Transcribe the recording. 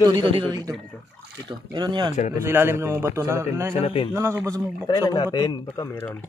Dito, dito, dito, dito. Dito. Meron yan. Sa ilalim ng mga bato. Buksan natin, buksan natin. Try lang natin. Baka meron.